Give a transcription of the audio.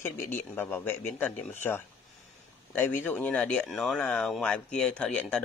Thiết bị điện và bảo vệ biến tần điện mặt trời. Đây, ví dụ như là điện nó là ngoài kia thợ điện ta.